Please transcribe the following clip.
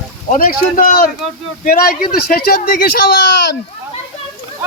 অনেক সুন্দর, প্রায় কিন্তু শেষের দিকে সাবান।